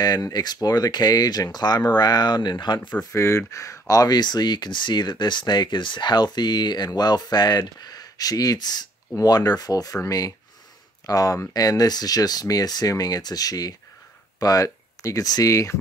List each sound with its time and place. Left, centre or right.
0.0 s speech: left
3.0 s speech: left
7.0 s speech: left